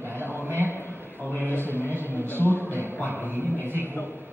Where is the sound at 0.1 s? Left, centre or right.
Right.